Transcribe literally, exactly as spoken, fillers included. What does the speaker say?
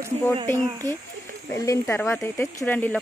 బోటింగ్కి వెళ్ళిన తర్వాత అయితే చూడండి.